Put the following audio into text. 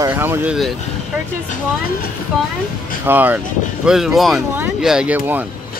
How much is it? Purchase one fun card. Purchase one. One? Yeah, get one.